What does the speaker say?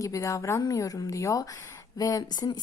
Gibi davranmıyorum diyor ve senin